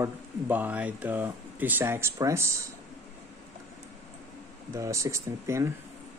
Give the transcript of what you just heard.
By the PCI Express, the 16 pin.